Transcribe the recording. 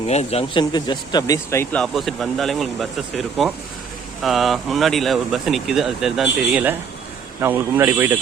ஜங்ஷனுக்கு just அப்படியே ஸ்ட்ரைட்டில் opposite வந்தாலே உங்களுக்கு பஸ்ஸஸ் இருக்கும். முன்னாடியில் ஒரு பஸ் நிற்கிது, அது தான் தெரியலை. நான் உங்களுக்கு முன்னாடி போயிட்டு.